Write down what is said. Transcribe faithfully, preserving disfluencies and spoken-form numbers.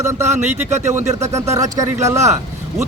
ನೈತಿಕತೆ ಹೊಂದಿರತಕ್ಕಂಥ ರಾಜಕಾರಣಿಗಳಲ್ಲ.